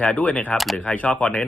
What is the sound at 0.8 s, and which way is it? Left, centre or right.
Speech, left.